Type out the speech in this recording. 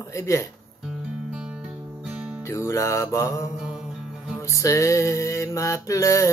Eh bien, tout là-bas, c'est ma plaie.